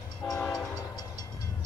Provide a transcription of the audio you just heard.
(no speech)